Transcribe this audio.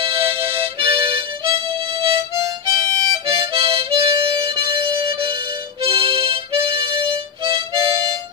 (no speech)